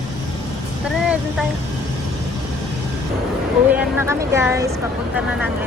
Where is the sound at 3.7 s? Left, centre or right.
Centre.